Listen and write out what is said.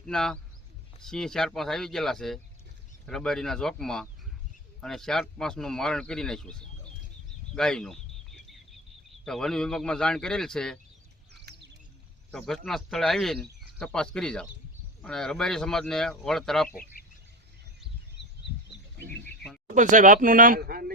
ના સિંહ 4-5 આવી ગયેલા છે રબારીના ચોકમાં અને 4-5નું મારણ કરી નાખ્યું છે ગાયનું. તો વન વિભાગમાં જાણ કરેલ છે, તો ઘટના સ્થળે આવીને તપાસ કરી જાઓ અને રબારી સમાજને વળતર આપો. સરપંચ સાહેબ, આપનું નામ?